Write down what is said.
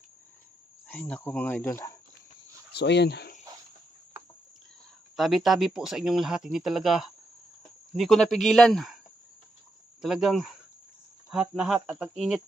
Ay nako mga idol. So ayan. Tabi-tabi po sa inyong lahat. Hindi talaga, hindi ko napigilan. Talagang hot na hot at ang init.